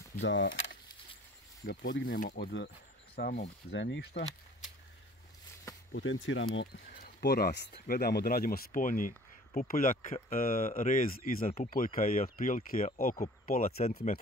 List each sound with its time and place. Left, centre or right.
0.2 s speech: left
5.9 s speech: left